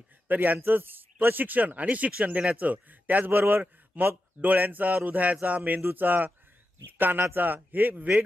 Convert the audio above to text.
तर यांचं प्रशिक्षण आणि शिक्षण देण्याचं, त्याचबरोबर मग डोळ्यांचा, हृदयाचा, मेंदूचा, कानाचा हे.